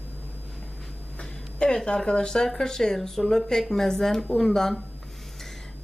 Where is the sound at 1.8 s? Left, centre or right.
Left.